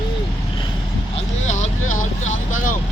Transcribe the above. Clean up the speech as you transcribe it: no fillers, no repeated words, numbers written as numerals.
হাজিয়ে হাজিয়ে হাজিয়ে হাতে তাকাও।